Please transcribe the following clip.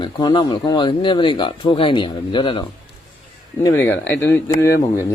ခွန်တော့မလို့ခွန်ပါနှစ်ပရိကထိုးခိုင်းနေရတယ်မပြောတတ်တော့နှစ်ပရိကအဲ့တနေ့တနေ့မဟုတ်ဘူး။